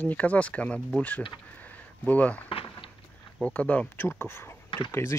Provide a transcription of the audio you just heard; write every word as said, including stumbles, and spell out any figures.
Не казахская, она больше была волкодавом тюрков, тюркоязычных.